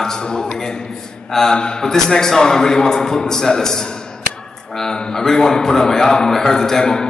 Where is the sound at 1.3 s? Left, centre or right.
Centre.